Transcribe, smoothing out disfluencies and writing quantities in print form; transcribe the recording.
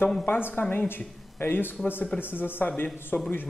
Então, basicamente, é isso que você precisa saber sobre os